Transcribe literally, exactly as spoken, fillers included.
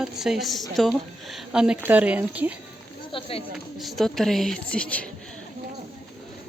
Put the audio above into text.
Цей сто, а нектаринки? сто тридцять. сто тридцять.